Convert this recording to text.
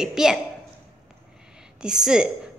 便。第四。